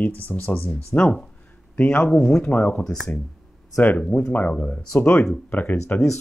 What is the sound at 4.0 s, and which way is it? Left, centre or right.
Speech, centre.